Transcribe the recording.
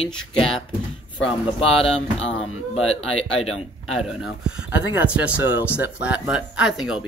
Inch gap from the bottom, but I don't know. I think that's just so it'll sit flat, but I think it'll be.